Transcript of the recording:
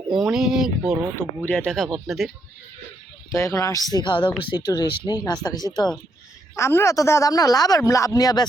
অনেক বড়, তো ঘুরে দেখাবো আপনাদের। তো এখন আসছি, খাওয়া দাওয়া করছি, একটু রেস্ট নেই, নাস্তা খাইছি। তো আপনারা তো দেখা আপনারা লাভ আর লাভ নিয়ে।